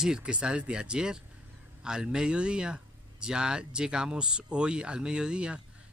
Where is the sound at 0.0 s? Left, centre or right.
Centre.